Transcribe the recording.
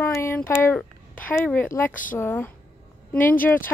Ryan, Pirate Lexa, Ninja.